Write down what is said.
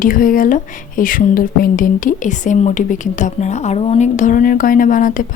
হয়ে গেল এই সুন্দর পেন্ডেন্টটি। এই সেম মোটিভে কিন্তু আপনারা আরও অনেক ধরনের গয়না বানাতে পারেন।